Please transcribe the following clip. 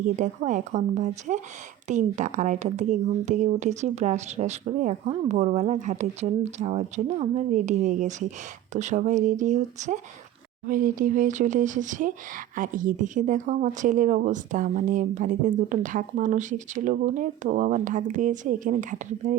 দেখো এখন বাজে 3টা, 2:30টার দিকে ঘুম থেকে উঠেছি, ব্রাশ ট্রাশ করে এখন ভোরবেলা ঘাটের জন্য যাওয়ার জন্য আমরা রেডি হয়ে গেছি। তো সবাই রেডি হচ্ছে, সবাই রেডি হয়ে চলে এসেছি। আর এইদিকে দেখো আমার ছেলের অবস্থা, মানে বাড়িতে দুটো ঢাক মানসিক ছিল বোনের, তো আবার ঢাক দিয়েছে এখানে ঘাটের বাইরে।